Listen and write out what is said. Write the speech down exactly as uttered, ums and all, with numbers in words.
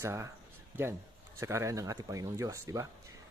Sa diyan, sa kaharian ng ating Panginoong Diyos, di ba?